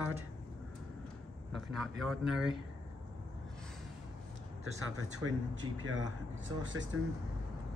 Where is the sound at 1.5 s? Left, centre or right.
Centre.